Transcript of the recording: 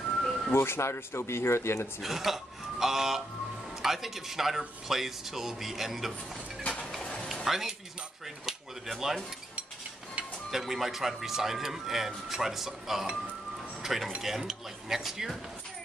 Will Schneider still be here at the end of the season? I think if Schneider plays till the end of... I think if he's not traded before the deadline, then we might try to re-sign him and try to trade him again, like next year.